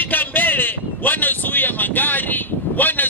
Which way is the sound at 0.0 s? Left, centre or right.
Left.